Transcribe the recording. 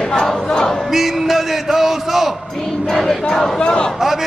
みんなで倒そう。みんなで倒そう。安倍。